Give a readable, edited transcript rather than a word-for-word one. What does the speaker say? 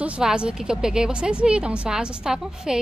Os vasos aqui que eu peguei, vocês viram, os vasos estavam feios.